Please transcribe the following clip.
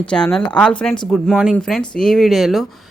Channel. All friends, good morning friends. ఈ వీడియోలో